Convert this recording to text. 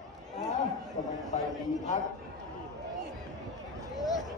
อ่ะ ก็มันไปดีคัก